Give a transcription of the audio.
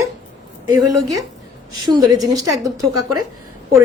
এই হলো গিয়ে সুন্দর এই জিনিসটা একদম থোকা করে।